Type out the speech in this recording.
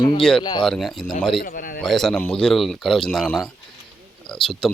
இங்கே பாருங்கள், இந்த மாதிரி வயசான முதியோர்கள் கடை வச்சுருந்தாங்கன்னா சுத்தம்.